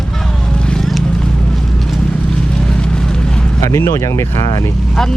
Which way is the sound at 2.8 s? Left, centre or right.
Left.